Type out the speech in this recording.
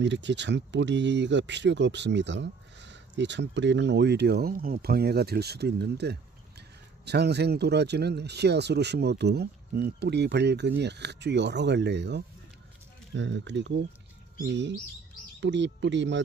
이렇게 잔뿌리가 필요가 없습니다. 이 잔뿌리는 오히려 방해가 될 수도 있는데, 장생도라지는 씨앗으로 심어도 뿌리 발근이 아주 여러 갈래요. 그리고 이 뿌리마다.